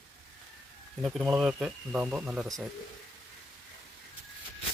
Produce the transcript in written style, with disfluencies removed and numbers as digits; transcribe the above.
പിന്നെ കുരുമുളകൊക്കെ ഉണ്ടാകുമ്പോൾ നല്ല രസമായിരിക്കും.